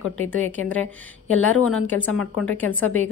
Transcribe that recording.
ಕೊಟ್ಟಿದ್ದು, ಯಾಕೆಂದರೆ ಎಲ್ಲರೂ ಒಂದೊಂದು ಕೆಲಸ ಮಾಡಿಕೊಂಡ್ರೆ ಕೆಲಸ ಬೇಗ.